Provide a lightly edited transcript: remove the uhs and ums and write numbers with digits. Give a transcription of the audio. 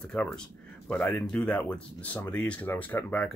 the covers. But I didn't do that with some of these because I was cutting back.